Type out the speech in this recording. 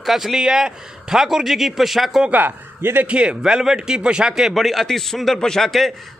कस ली है ठाकुर जी की पोशाकों का। ये देखिए वेलवेट की पोशाकें, बड़ी अति सुंदर पोशाकें।